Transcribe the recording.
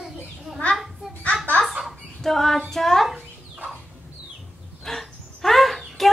Mar, atos. Teu acan. Hah?